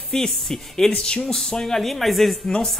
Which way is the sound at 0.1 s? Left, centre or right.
Centre.